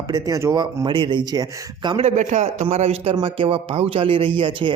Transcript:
આપણે ત્યાં જોવા મળી રહી છે. ગામડે બેઠા તમારા વિસ્તારમાં કેવા ભાવ ચાલી રહ્યા છે?